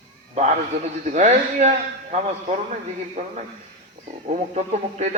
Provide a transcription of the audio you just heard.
বা আরেকজনে যদি মিয়া নামাজ পড়ো নাই, জিকির করো নাই, অমুকটা তমুকটা এটা।